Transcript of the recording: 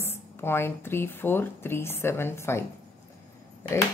0.34375, right?